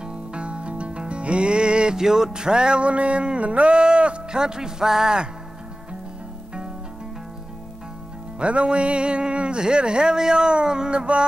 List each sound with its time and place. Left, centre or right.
0.0 s music: right
2.0 s music: centre
8.4 s music: right